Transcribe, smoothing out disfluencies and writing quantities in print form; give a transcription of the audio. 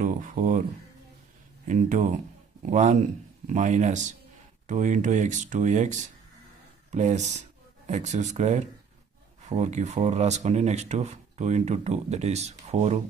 4 into 1 minus 2 into x 2x plus x square. 4కి 4 రాసుకోండి. Next 2 into 2 that is 4.